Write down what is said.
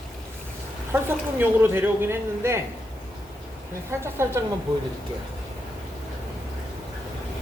털섞음용으로 데려오긴 했는데 그냥 살짝살짝만 보여드릴게요.